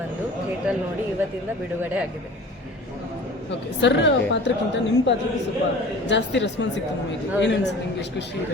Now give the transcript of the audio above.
ಬಂದು ಥಿಯೇಟ್ರಲ್ಲಿ ನೋಡಿ, ಇವತ್ತಿಂದ ಬಿಡುಗಡೆ ಆಗಿದೆ. ಓಕೆ ಸರ್, ಪಾತ್ರಕ್ಕಿಂತ ನಿಮ್ಮ ಪಾತ್ರಕ್ಕೂ ಸ್ವಲ್ಪ ಜಾಸ್ತಿ ರೆಸ್ಪಾನ್ಸ್ ಸಿಕ್ತು ನಮಗೆ. ಏನು ಅನ್ಸುತ್ತೆ ನಿಮ್ಗೆ? ಎಷ್ಟು ಖುಷಿ ಇದೆ?